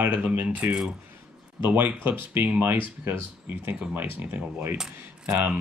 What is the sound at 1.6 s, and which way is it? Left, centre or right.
Speech, right.